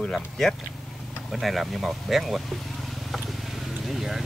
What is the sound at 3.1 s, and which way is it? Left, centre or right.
Vehicle, centre.